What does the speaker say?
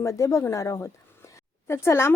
मध्ये बघणार आहोत. तर चला.